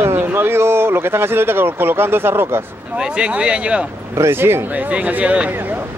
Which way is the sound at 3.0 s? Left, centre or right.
Centre.